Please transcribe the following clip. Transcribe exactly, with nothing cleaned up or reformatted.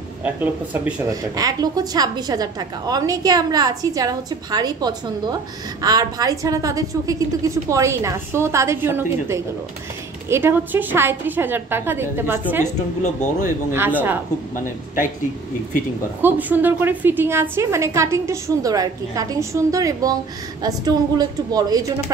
এক লক্ষ ছাব্বিশ হাজার টাকা। এক লক্ষ ছাব্বিশ হাজার টাকা। অনেকে আমরা আছি যারা হচ্ছে ভারী পছন্দ, আর ভারী ছাড়া তাদের চোখে কিন্তু কিছু পড়েই না, সো তাদের জন্য কিন্তু এগুলো। এটা হচ্ছে সাঁইত্রিশ হাজার টাকা, দেখতে পাচ্ছেন। স্টোন গুলো বড় এবং এগুলো খুব মানে টাইটলি ফিটিং করা, খুব সুন্দর করে ফিটিং আছে, মানে কাটিংটা সুন্দর আর কি, কাটিং সুন্দর এবং স্টোন গুলো একটু বড়, এই জন্য।